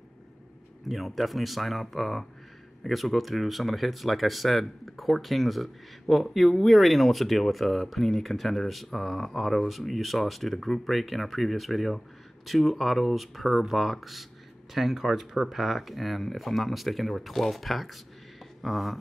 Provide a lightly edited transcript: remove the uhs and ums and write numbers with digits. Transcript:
You know, definitely sign up. I guess we'll go through some of the hits. Like I said, Court Kings, well, we already know what's the deal with Panini Contenders autos. You saw us do the group break in our previous video. 2 autos per box, 10 cards per pack, and if I'm not mistaken, there were 12 packs.